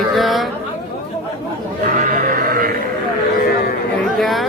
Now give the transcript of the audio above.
এইটা।